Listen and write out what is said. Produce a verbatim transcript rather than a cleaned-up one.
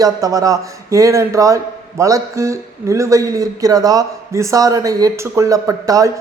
தவறா? ஏனென்றால் வழக்கு நிலுவையில் இருக்கிறதா? விசாரணை ஏற்றுக்கொள்ளப்பட்டால்.